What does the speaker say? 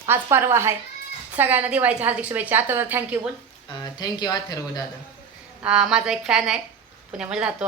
आज परवा आहे. सगळ्यांना दिवाळीच्या हार्दिक शुभेच्छा. आता thank you बोल. Thank you Atharva दादा. माझा एक फॅन आहे, पुण्यामध्ये राहतो.